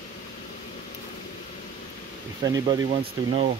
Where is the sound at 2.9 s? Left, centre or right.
Right.